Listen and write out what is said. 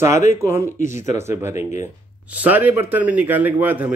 सारे को हम इसी तरह से भरेंगे। सारे बर्तन में निकालने के बाद हमें।